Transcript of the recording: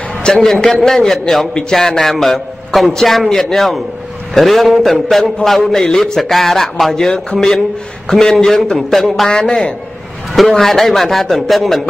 ចឹងយើងគិតណាញាតិញោម ពិចារណាមើល កុំចាំញាតិញោម រឿងទន្ទឹងផ្លូវនៃលៀបសការៈរបស់យើង គ្មានយើងទន្ទឹងបានទេ។ ព្រោះហេតុអីបានថាទន្ទឹងមិន